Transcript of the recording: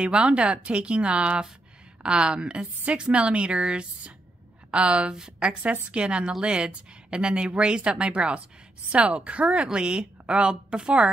They wound up taking off 6 millimeters of excess skin on the lids, and then they raised up my brows. So currently, well, before